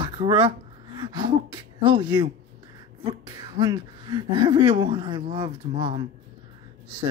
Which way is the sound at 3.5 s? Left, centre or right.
Centre.